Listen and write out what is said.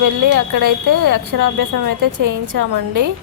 వెళ్ళి అక్కడైతే అక్షరాభ్యాసం అయితే చేయించామండి.